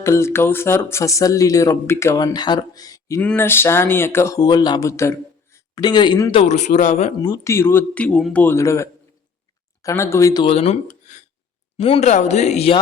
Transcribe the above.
கல் கௌசர் ஃபசல்லி ரப்பிக வன்ஹர் இன்ன ஷானியக ஹுவல் அபுத்தர் அப்படிங்கிற இந்த ஒரு சூறாவை 129 தடவை கணக்கு வைத்து ஓதணும். மூன்றாவது யா.